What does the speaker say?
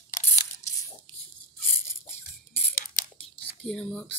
Just get them up.